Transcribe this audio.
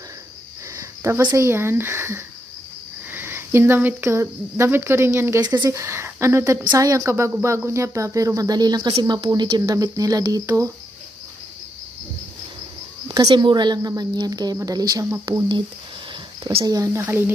Tapos ayan. Yung damit ko rin yan guys. Kasi ano, sayang kabago-bago niya pa. Pero madali lang kasi mapunit yung damit nila dito. Kasi mura lang naman yan. Kaya madali siyang mapunit. Tapos ayan, nakalinis.